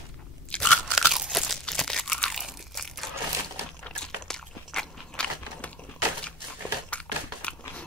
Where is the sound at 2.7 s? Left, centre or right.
Centre.